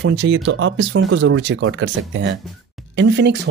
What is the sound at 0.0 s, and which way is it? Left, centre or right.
Speech, right.